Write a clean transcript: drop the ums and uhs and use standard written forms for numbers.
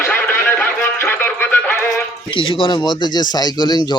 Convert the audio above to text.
কিছুক্ষণের মধ্যে যে সাইক্লোন।